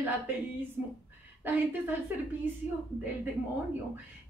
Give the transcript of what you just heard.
El ateísmo. La gente está al servicio del demonio.